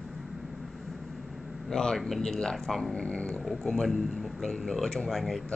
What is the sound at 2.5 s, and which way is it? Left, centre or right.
Speech, centre.